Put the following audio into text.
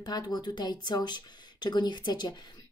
Wypadło tutaj coś, czego nie chcecie.